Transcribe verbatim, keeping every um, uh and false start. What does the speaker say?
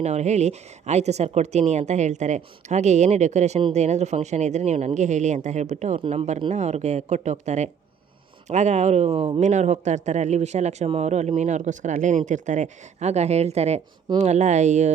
ಅವ್ರು ಹೇಳಿ, ಆಯಿತು ಸರ್ ಕೊಡ್ತೀನಿ ಅಂತ ಹೇಳ್ತಾರೆ. ಹಾಗೆ ಏನೇ ಡೆಕೋರೇಷನ್ದು ಏನಾದರೂ ಫಂಕ್ಷನ್ ಇದ್ದರೆ ನೀವು ನನಗೆ ಹೇಳಿ ಅಂತ ಹೇಳಿಬಿಟ್ಟು ಅವ್ರ ನಂಬರ್ನ ಅವ್ರಿಗೆ ಕೊಟ್ಟು ಹೋಗ್ತಾರೆ. ಆಗ ಅವರು ಮೀನವ್ರು ಹೋಗ್ತಾ ಇರ್ತಾರೆ. ಅಲ್ಲಿ ವಿಶಾಲಾಕ್ಷಮ್ಮ ಅವರು ಅಲ್ಲಿ ಮೀನವ್ರಿಗೋಸ್ಕರ ಅಲ್ಲೇ ನಿಂತಿರ್ತಾರೆ. ಆಗ ಹೇಳ್ತಾರೆ, ಅಲ್ಲ.